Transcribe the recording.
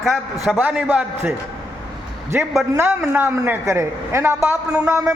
આખા સભાની વાત છે. જે બદનામ નામને કરે એના બાપનું નામ.